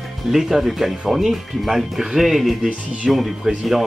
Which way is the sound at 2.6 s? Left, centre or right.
Right.